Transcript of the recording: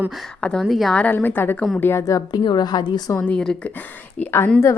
அதை வந்து யாராலுமே தடுக்க முடியாது அப்படிங்கிற ஒரு ஹதீஸும் வந்து இருக்குது. அந்த.